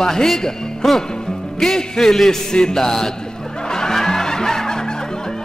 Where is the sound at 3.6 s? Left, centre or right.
Centre.